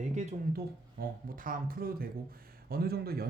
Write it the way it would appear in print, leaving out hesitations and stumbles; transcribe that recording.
4개 정도, 뭐 다 안 풀어도 되고 어느 정도.